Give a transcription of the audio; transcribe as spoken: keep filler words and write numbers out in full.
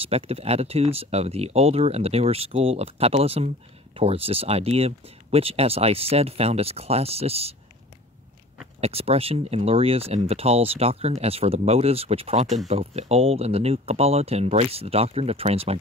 Respective attitudes of the older and the newer school of Kabbalism towards this idea, which, as I said, found its classicest expression in Luria's and Vital's doctrine. As for the motives which prompted both the old and the new Kabbalah to embrace the doctrine of transmigration,